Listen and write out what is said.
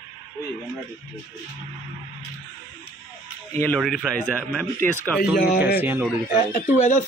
ये loaded fries है, मैं भी टेस्ट करता हूँ ये कैसे हैं लोडेड फ्राइज़। तू।